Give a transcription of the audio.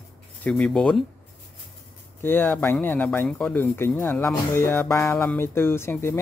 Trừ 14. Cái bánh này là bánh có đường kính là 53 54 cm.